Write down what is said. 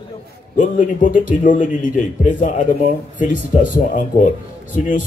Loolu la ñu bëgg te loolu la ñu liggéey. Président Adama, félicitations encore. Suñu.